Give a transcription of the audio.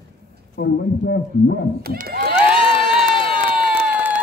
Elisa West.